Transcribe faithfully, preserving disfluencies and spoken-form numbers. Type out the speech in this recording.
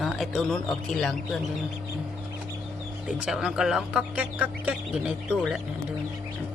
เนาะไอ้ตัวนู้นออกทีหลังเพื่อนด้วยนะ ตื่นเช้ามันก็ร้องก๊อกแก๊กก๊อกแก๊กอยู่ในตู้แล้วนะดูมัน